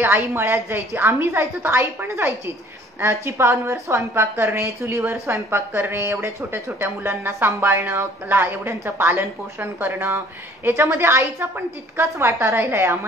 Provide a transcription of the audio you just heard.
आई मळ्यात जायची, आम्ही जायचो तर आई पण जायचीच. चिपांवर स्वयंपाक करणे, चुलीवर स्वयंपाक करणे, एवढ्या छोट्या छोट्या मुलांना सांभाळणं, एवढ्यांचं पालन पोषण करणं, याच्यामध्ये आईचा पण तितकाच वाटा राहिला आहे.